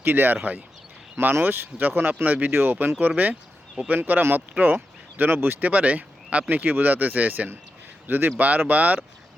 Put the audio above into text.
Clear হয়। মানুষ যখন আপনার ভিডিও ওপেন করবে, ওপেন করা মাত্র যেন বুঝতে পারে আপনি কি বোঝাতে চেয়েছেন। যদি বারবার